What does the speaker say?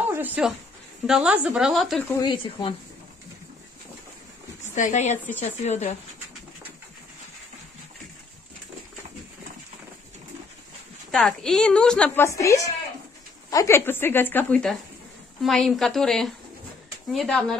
Уже все дала, забрала, только у этих вон стоят сейчас ведра. Так, и нужно постричь, опять подстригать копыта моим, которые недавно.